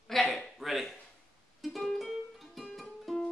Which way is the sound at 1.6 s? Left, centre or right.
Centre.